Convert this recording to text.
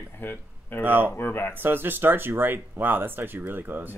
Hit. There we go. We're back. So it just starts you right. Wow, that starts you really close.